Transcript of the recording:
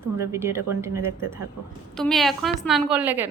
তোমরা ভিডিওটা কন্টিনিউ দেখতে থাকো। তুমি এখন স্নান করলে কেন?